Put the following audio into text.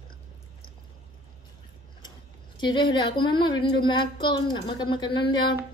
Serius dia, aku memang rindu Melaka nak makan makanan dia.